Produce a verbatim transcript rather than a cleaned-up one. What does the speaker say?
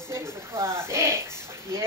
Six o'clock. Six. Yeah.